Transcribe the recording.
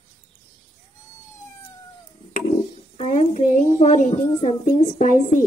I am craving for eating something spicy.